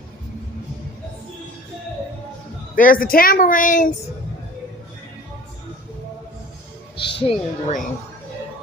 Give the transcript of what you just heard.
There's the tambourines. Ching ring.